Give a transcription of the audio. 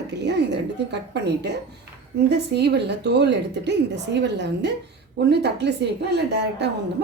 இருக்கு இல்லையா, இந்த ரெண்டுத்தையும் கட் பண்ணிவிட்டு இந்த சீவலில் தோல் எடுத்துகிட்டு இந்த சீவலில் வந்து ஒன்று தட்டில் சீவிக்கலாம், இல்லை டைரெக்டாக வந்து.